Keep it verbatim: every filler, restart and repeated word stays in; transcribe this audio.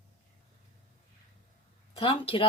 Tam kiraz.